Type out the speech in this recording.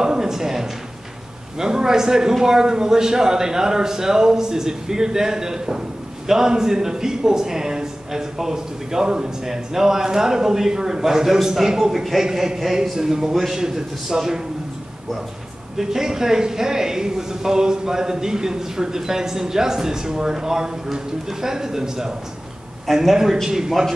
Government's hands. Remember I said, who are the militia? Are they not ourselves? Is it feared that the guns in the people's hands as opposed to the government's hands? No, I am not a believer in Western Are those people the KKKs and the militia that the Southern, well? The KKK was opposed by the Deacons for Defense and Justice, who were an armed group who defended themselves. And never achieved much.